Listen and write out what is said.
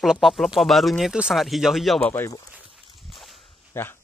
Pelepah-pelepah barunya itu sangat hijau-hijau Bapak Ibu. Ya.